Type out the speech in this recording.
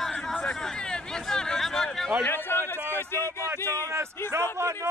All right, no blood, Thomas. No blood, Thomas. No blood, no.